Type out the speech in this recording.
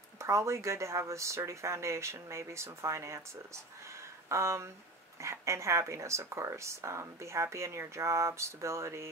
Probably good to have a sturdy foundation, maybe some finances. And happiness, of course. Be happy in your job, stability.